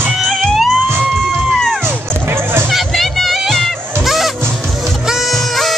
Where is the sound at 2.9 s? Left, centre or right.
Centre.